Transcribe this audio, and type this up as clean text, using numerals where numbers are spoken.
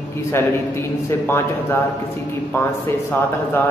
की सैलरी 3 से 5 हज़ार, किसी की 5 से 7 हज़ार।